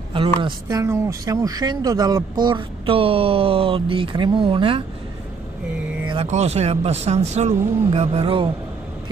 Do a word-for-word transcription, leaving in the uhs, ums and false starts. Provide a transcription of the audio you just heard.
Allora, stiamo, stiamo uscendo dal porto di Cremona, e la cosa è abbastanza lunga, però.